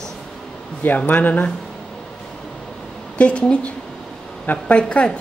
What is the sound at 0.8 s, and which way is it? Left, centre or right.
Speech, left.